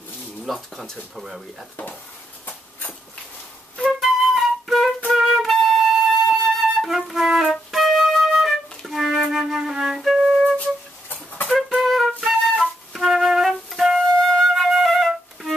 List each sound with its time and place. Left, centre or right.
0.5 s speech: centre
4.0 s flute: centre
10.6 s a sound: left
11.5 s flute: centre
14.0 s flute: centre